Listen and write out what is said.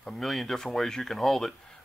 A million different ways you can hold it.